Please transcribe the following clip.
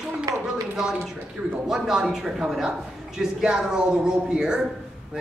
Show you a really naughty trick. Here we go. One naughty trick coming up. Just gather all the rope here.